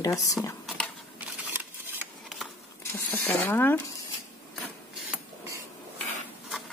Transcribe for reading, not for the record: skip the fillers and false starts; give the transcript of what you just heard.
Assim, ó. Passar pra lá.